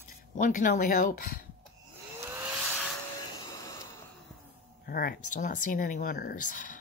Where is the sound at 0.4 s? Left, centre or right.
Left.